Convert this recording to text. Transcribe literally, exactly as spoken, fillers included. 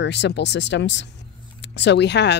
Simple systems. So we have